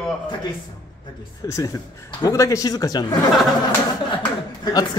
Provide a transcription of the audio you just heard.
たけしさん、たけしさん。僕だけ静香ちゃんの扱